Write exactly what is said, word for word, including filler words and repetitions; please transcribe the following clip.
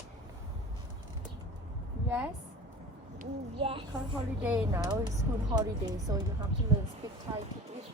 Yes. Yes. Because holiday now, it's school holiday, so you have to learn speak Thai to.